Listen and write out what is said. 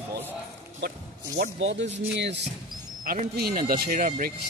But what bothers me is, aren't we in a Dussehra break?